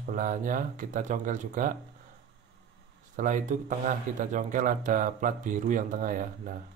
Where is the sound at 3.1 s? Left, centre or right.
Right.